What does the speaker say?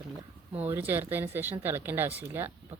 മോര് ചേർത്തതിന് ശേഷം തിളയ്ക്കേണ്ട ആവശ്യമില്ല. അപ്പോൾ